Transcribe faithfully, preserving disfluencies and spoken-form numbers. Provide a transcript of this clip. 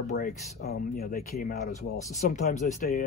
Brakes, um, you know, they came out as well. So sometimes they stay